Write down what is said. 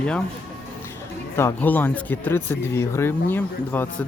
Так, голландський 32 гривні, 20.